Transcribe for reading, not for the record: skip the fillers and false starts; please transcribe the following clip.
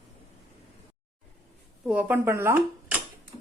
இப்போ ஓப்பன் பண்ணலாம்.